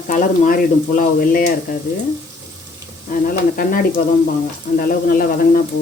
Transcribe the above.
Colour மாறிடும், புலாவ் வெள்ளையாக இருக்காது. அதனால் அந்த கண்ணாடி பதம்பாங்க, அந்த அளவுக்கு நல்லா வதங்கினா போதும்.